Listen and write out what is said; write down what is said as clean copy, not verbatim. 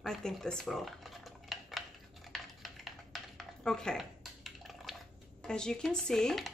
I think this will. Okay. As you can see,